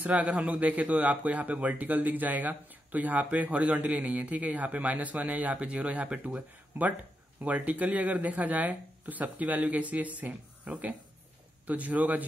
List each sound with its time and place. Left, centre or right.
0.0 s a man's voice: right